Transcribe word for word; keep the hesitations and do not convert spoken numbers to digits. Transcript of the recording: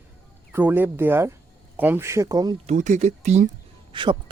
প্রলেপ দেওয়ার কমসে কম দু থেকে তিন সপ্তাহ।